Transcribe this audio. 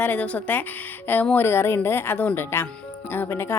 തലേ ദിവസത്തെ മോര് കറി ഉണ്ട്, അതുണ്ട് കേട്ടോ. പിന്നെ.